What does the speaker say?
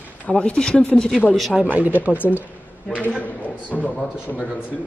Aber richtig schlimm finde ich, dass überall die Scheiben eingedeppert sind. Oder wart ihr schon da ganz hinten?